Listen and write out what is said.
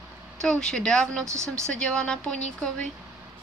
To už je dávno, co jsem seděla na poníkovi.